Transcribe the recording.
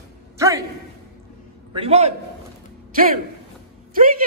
3. Ready, 1, 2, 3.